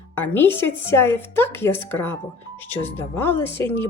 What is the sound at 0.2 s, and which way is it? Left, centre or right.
Speech, centre.